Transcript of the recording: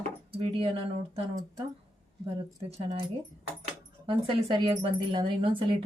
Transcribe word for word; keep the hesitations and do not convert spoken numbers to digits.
ವಿಡಿಯೋನ ನೋಡ್ತಾ ನೋಡ್ತಾ ಬರುತ್ತೆ ಚೆನ್ನಾಗಿ. ಒಂದ್ಸಲಿ ಸರಿಯಾಗಿ ಬಂದಿಲ್ಲ ಅಂದರೆ ಇನ್ನೊಂದ್ಸಲಿ.